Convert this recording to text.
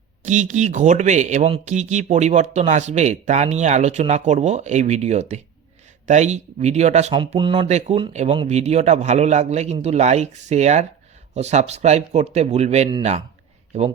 কি কি ঘটবে এবং কি কি পরিবর্তন আসবে তা নিয়ে আলোচনা করব এই ভিডিওতে। তাই ভিডিওটা সম্পূর্ণ দেখুন এবং ভিডিওটা ভালো লাগলে কিন্তু লাইক, শেয়ার ও সাবস্ক্রাইব করতে ভুলবেন না এবং